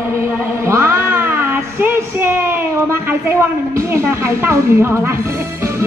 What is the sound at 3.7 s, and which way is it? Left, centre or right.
Music, right.